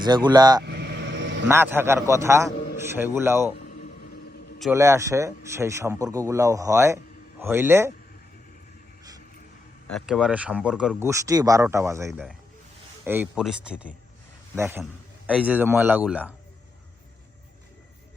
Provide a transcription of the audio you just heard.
যেগুলা না থাকার কথা সেগুলাও চলে আসে, সেই সম্পর্কগুলাও হয়, হইলে একেবারে সম্পর্কের গোষ্ঠী 12টা বাজাই দেয়। এই পরিস্থিতি দেখেন, এই যে ময়লাগুলা।